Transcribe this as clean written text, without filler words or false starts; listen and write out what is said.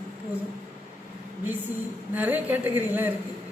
போதும். பிசி நிறைய கேட்டகரிலாம் இருக்குது.